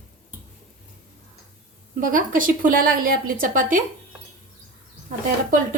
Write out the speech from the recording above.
बघा कशी फुला लागली आपली चपाती. आता याला पलटून.